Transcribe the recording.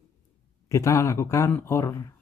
Kita lakukan OR.